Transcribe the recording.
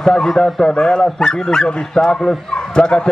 Passagem da Antonella, subindo os obstáculos para a